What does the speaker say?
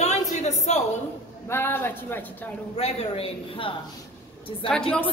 Joins with the soul, Baaba kiba kitalo. Brethren, her. It is a Kati.